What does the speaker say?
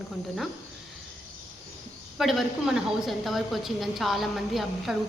అనుకుంటున్నా. ఇప్పటి వరకు మన హౌస్ ఎంతవరకు వచ్చిందని చాలామంది అప్డేట్.